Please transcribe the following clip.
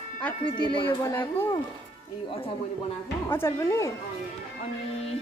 आकृतिले यो बनाएको। यो अचार मैले बनाएको। अचार पनि। अनि।